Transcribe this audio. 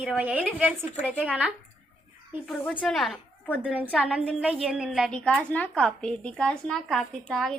20 అయింది ఫ్రెండ్స్ ఇప్పుడైతే గాన. ఇప్పుడు కూర్చున్నాను, పొద్దు నుంచి అన్నం తినలే, ఏం తినలే. డికాసిన కాఫీ, డికాసిన కాఫీ తాగి.